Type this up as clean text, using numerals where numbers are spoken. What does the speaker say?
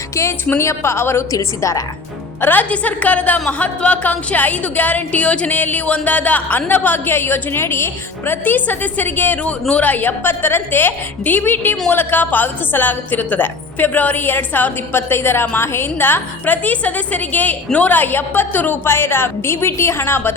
K H Muniyappa ಅವರು ತಿಳಿಸಿದ್ದಾರೆ. ರಾಜ್ಯ ಸರ್ಕಾರದ ಮಹತ್ವಾಕಾಂಕ್ಷೆ 5 ಗ್ಯಾರಂಟಿ ಯೋಜನೆಯಲ್ಲಿ ಒಂದಾದ ಅನ್ನಭಾಗ್ಯ ಯೋಜನೆಯಡಿ ಪ್ರತಿ ಸದಸ್ಯರಿಗೆ ರು 170ರಂತೆ ಡಿಬಿಟಿ ಮೂಲಕ ಪಾವತಿಸಲಾಗುತ್ತಿರುತ್ತದೆ. ಫೆಬ್ರವರಿ 2025ರ ಮಾಹೆಯಿಂದ ಪ್ರತಿ ಸದಸ್ಯರಿಗೆ 170 ರೂಪಾಯಿರ ಡಿಬಿಟಿ ಹಣ.